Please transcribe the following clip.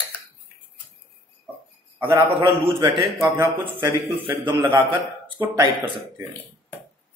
अगर आपका थोड़ा लूज बैठे तो आप यहाँ कुछ फेविक्विक फेविगम लगाकर इसको टाइट कर सकते हैं।